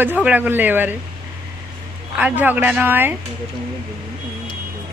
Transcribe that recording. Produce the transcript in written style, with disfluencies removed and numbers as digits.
ঝগড়া করলে এবারে আর ঝগড়া নয়।